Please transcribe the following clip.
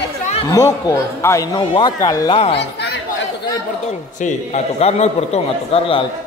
Mocos. Ay, no, guácala. A tocar el portón. Sí, a tocar no el portón, a tocar la...